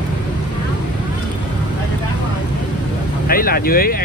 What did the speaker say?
Thấy là Như Ý.